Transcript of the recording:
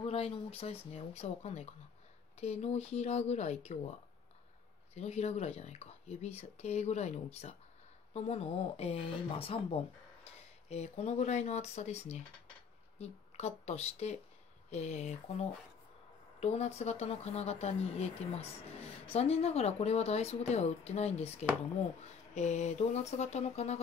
ぐらいの大きさですね。大きさわかんないかな。手のひらぐらい、今日は。手のひらぐらいじゃないか。手ぐらいの大きさのものを、今3本、このぐらいの厚さですね。にカットして、このドーナツ型の金型に入れてます。残念ながらこれはダイソーでは売ってないんですけれども、ドーナツ型の金型